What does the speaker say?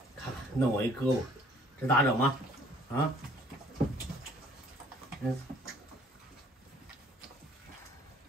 看看，弄我一胳膊，这咋整嘛？啊？嗯。